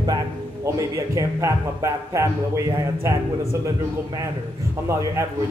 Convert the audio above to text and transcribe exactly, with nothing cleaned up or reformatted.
Back, or maybe I can't pack my backpack the way I attack with a cylindrical manner. I'm not your average.